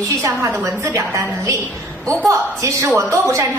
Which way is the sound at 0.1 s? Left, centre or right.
Right.